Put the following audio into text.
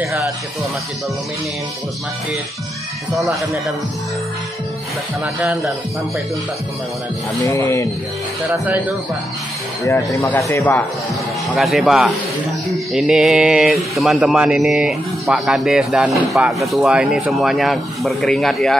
Sehat, Ketua Masjid Bahrul Mukminin, pengurus masjid. Insya Allah kami akan laksanakan dan sampai tuntas pembangunan ini. Amin. Saya rasa itu, Pak. Ya, terima kasih, Pak. Terima kasih, Pak. Ini teman-teman, ini Pak Kades dan Pak Ketua ini semuanya berkeringat ya.